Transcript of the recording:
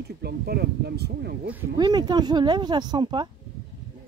Tu plantes pas l'hameçon et en gros, tu Oui, mais quand je lève, je la sens pas.